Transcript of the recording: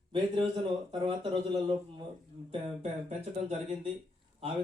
Base revision తర్వాత రోజులలో పెంచడం జరిగింది. ఆ.